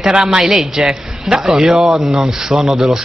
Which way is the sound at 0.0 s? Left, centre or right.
Right.